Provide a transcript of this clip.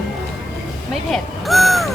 ไม่เผ็ด